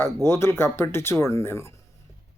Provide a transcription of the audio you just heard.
గోతులు కప్పెట్టించేవాడిని నేను.